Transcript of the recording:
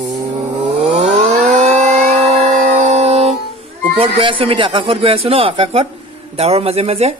ওপৰত গৈ আছো আমি এতিয়া, আকাশত গৈ আছো ন, আকাশত ডাৱৰৰ মাজে মাজে।